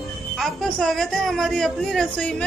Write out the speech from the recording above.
आपका स्वागत है हमारी अपनी रसोई में।